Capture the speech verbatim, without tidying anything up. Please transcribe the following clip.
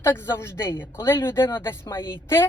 Так завжди є. Коли людина десь має йти,